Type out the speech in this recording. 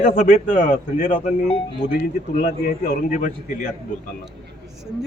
सभेत संजय राऊतांनी मोदीजींची तुलना जी आहे ती औरंगजेबाशी केली आज बोलताना.